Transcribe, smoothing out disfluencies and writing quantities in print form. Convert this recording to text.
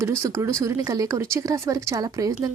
శుక్రుడు సూర్యుని కలయిక వృశ్చిక రాశి వారికి చాలా ప్రయోజనం.